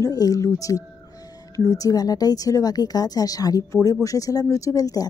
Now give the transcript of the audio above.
এই লুচি বেলাটাই ছিল বাকি কাজ। আর শাড়ি পরে বসেছিলাম লুচি বেলতে।